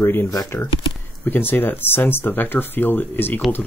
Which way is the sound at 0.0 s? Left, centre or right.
Left.